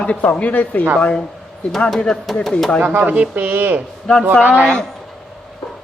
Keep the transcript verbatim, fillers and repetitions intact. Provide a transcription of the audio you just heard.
สิบสองนิ้วได้สี่ใบสิบห้านิ้วได้ได้สี่ใบเหมือนกัน ก็เข้าไปที่ P ด้าน ตัวกลาง ซ้าย แหลม